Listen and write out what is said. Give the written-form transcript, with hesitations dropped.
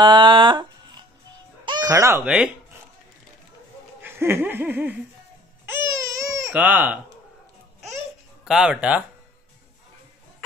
खड़ा हो गई। का बेटा?